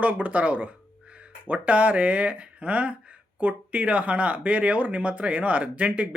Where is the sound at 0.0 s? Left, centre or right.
Right.